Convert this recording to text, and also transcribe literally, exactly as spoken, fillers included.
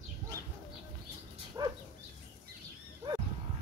(no speech)